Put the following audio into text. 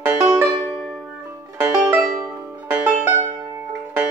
(no speech)